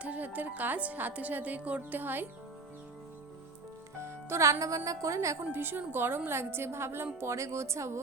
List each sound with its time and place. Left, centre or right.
0.0 s speech: right
3.9 s music: right
4.9 s a woman's voice: right
5.5 s a woman's voice: right
7.3 s a woman's voice: right